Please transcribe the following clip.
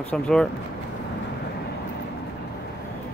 Of some sort.